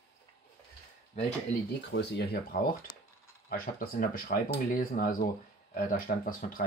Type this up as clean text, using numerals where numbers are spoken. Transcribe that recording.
Welche LED-Größe ihr hier braucht. Ich habe das in der Beschreibung gelesen, also da stand was von 3